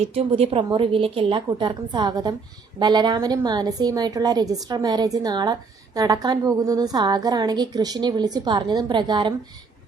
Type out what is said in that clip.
ഏറ്റവും പുതിയ പ്രൊമോ റിവ്യൂയിലേക്ക് എല്ലാ കൂട്ടുകാർക്കും സ്വാഗതം. ബലരാമനും മാനസയുമായിട്ടുള്ള രജിസ്റ്റർ മാരേജ് നാളെ നടക്കാൻ പോകുന്നു. സാഗർ ആണെങ്കിൽ കൃഷിനെ വിളിച്ച് പറഞ്ഞതും പ്രകാരം.